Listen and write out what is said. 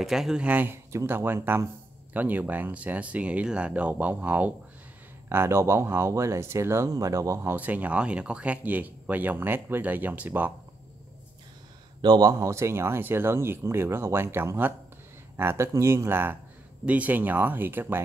Cái thứ hai chúng ta quan tâm, có nhiều bạn sẽ suy nghĩ là đồ bảo hộ. Đồ bảo hộ với lại xe lớn và đồ bảo hộ xe nhỏ thì nó có khác gì, và dòng nét với lại dòng Sport. Đồ bảo hộ xe nhỏ hay xe lớn gì cũng đều rất là quan trọng hết. Tất nhiên là đi xe nhỏ thì các bạn.